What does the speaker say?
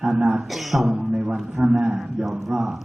อนาคตในวันข้างหน้าโยมก็